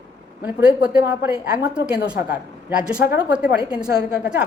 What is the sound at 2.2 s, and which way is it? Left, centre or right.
Speech, left.